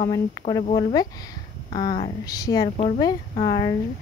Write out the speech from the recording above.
Comment করে বলবে আর share করবে। আর।